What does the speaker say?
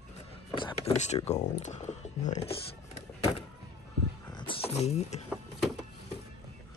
Is that Booster Gold? Nice. That's neat.